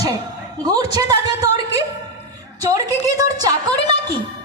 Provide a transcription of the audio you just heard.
ঘুরছে তাতে তোর কি? চরকি কি তোর চাকরি নাকি?